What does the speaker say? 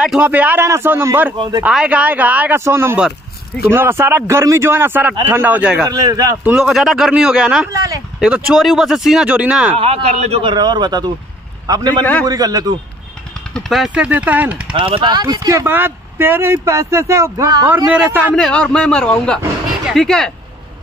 वहाँ पे आ रहा है ना 100 नंबर, आएगा आएगा आएगा 100 नंबर। तुम लोग का सारा गर्मी जो है ना सारा ठंडा हो जाएगा। तुम लोग का ज्यादा गर्मी हो गया ना, एक तो चोरी ऊपर से सीना चोरी ना। हाँ कर ले जो कर रहा है, और बता तू अपने मन की पूरी कर ले। तू पैसे देता है ना, हाँ बता। उसके बाद तेरे ही पैसे से और मेरे सामने और मैं मरवाऊंगा, ठीक है?